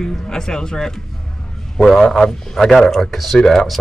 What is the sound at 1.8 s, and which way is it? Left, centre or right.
Speech, centre.